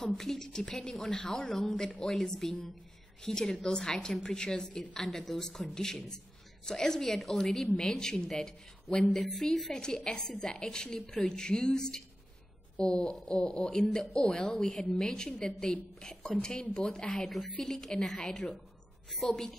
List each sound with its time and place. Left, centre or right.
0.0 s a woman's voice: centre
5.0 s a woman's voice: centre